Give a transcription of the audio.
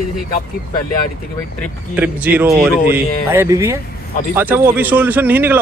जैसे आपकी पहले आ रही थी कि भाई ट्रिप की ट्रिप जीरो हो रही थी। भाई अभी भी है? अभी अच्छा, वो अभी सॉल्यूशन नहीं निकला।